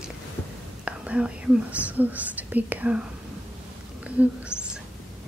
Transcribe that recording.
Allow your muscles to become loose.